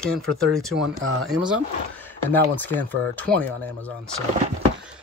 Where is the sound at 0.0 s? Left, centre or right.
Centre.